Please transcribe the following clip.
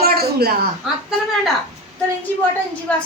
போடுறதுங்களா? அத்தனை வேண்டாம். இத்தனை இஞ்சி போட்டால் இஞ்சி வாசம்.